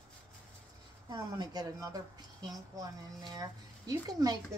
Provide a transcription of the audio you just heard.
Now I'm going to get another pink one in there. You can make this.